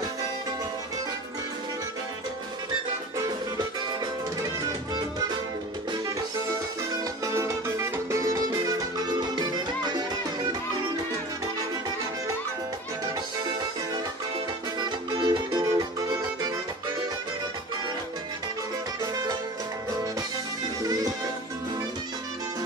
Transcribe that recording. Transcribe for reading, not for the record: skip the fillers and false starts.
(no speech)